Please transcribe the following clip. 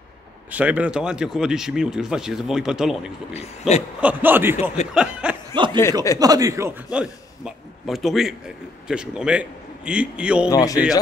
Sarebbe andato avanti ancora 10 minuti, cosa faccio? Siete fuori i pantaloni questo qui. No, no, dico, no, dico, no, dico, no, ma questo qui, cioè, secondo me, io ho un'idea.